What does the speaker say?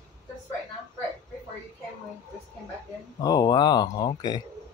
Just right now, right before you came, we just came back in. Oh, wow. Okay.